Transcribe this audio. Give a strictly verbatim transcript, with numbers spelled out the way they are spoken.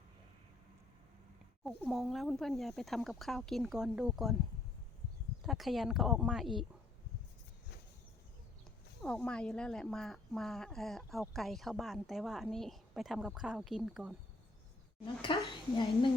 หกโมงแล้วเพื่อนๆยายไปทำกับข้าวกินก่อนดูก่อน ถ้าขยันก็ออกมาอีก ออกมาอยู่แล้วแหละมามาเอ่อเอาไก่เข้าบ้าน แต่ว่าอันนี้ไปทำกับข้าวกินก่อน นะคะยายนึ่ง